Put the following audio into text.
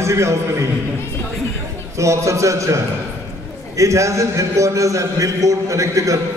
किसी भी हाउस में नहीं है, तो आप सबसे अच्छा है। It has its headquarters at Milford, Connecticut.